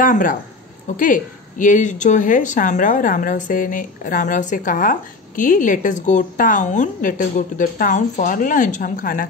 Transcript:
Ramrao. Okay, ये जो है शामराव रामराव से कहा कि let us go to the town for lunch, हम खाना।